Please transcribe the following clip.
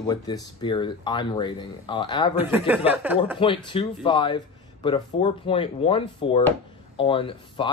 What this beer I'm rating. Average, it gets about 4.25, but a 4.14 on